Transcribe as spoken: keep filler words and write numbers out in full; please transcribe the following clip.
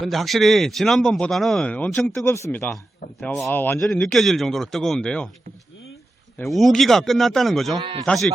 근데 확실히 지난번보다는 엄청 뜨겁습니다. 아, 완전히 느껴질 정도로 뜨거운데요. 예, 우기가 끝났다는 거죠. 다시.